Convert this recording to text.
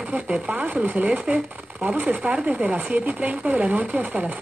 De Paz, Luz Celeste. Vamos a estar desde las 7:30 de la noche hasta las